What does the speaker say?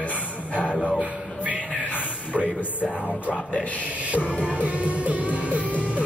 Hello, Venus. Brave sound, drop that shit.